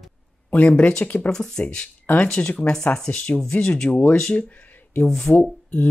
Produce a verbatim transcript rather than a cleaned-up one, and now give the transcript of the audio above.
Um lembrete aqui para vocês. Antes de começar a assistir o vídeo de hoje, eu vou